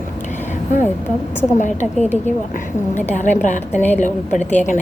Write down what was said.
ഇപ്പം സുഖമായിട്ടൊക്കെ ഇരിക്കുവാണ്. എല്ലാവരുടെയും പ്രാർത്ഥനയിൽ ഉൾപ്പെടുത്തിയേക്കണേ.